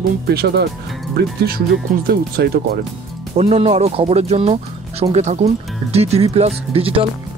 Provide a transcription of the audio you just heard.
এবং পেশাদার বৃদ্ধির সুযোগ খুঁজতে উৎসাহিত করেন। অন্যান্য আরও খবরের জন্য সঙ্গে থাকুন DTV plus digital.